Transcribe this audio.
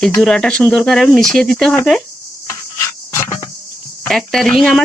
এই জোড়াটা সুন্দর করে মিশিয়ে দিতে হবে। একটা রিং আমার।